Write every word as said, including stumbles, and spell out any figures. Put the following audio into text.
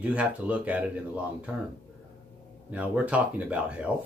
Do have to look at it in the long term. Now, we're talking about health.